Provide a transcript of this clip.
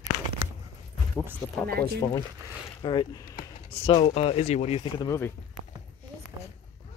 Oops, the popcorn's falling. All right. So, Izzy, what do you think of the movie? It was good.